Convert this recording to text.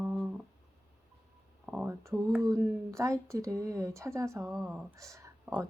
좋은 사이트를 찾아서.